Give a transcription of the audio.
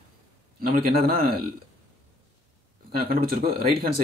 நம்மளுக்கு என்னதுன்னா கண்டுபிடிச்சிருக்கோம். Right hand.